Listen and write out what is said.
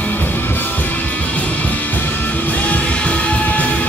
(no speech)